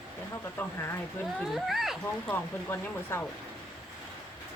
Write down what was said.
แต่เราก็ต้องหาให้เพิ่นกินห้องท้องเพิ่นก่อนยามมื้อเช้า